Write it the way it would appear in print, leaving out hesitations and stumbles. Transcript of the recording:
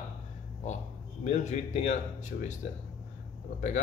Ó, do mesmo jeito tem a... Deixa eu ver se dá pra pegar.